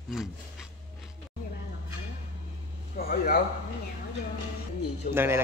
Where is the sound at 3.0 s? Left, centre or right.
Left.